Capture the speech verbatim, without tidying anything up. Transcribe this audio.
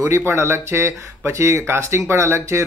Story પણ અલગ છે, પછી કાસ્ટિંગ પણ અલગ છે.